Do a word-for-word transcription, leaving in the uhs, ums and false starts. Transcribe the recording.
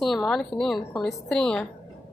Cima, olha que lindo, com listrinha.